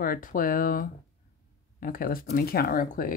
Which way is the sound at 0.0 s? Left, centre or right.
Left.